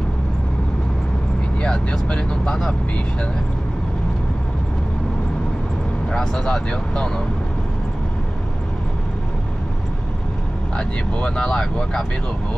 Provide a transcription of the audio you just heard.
Pedir a Deus pra eles não tá na pista, né? Graças a Deus não tão não. Tá de boa na lagoa, cabelo.